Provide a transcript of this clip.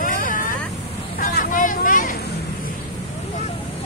Salah ngomong.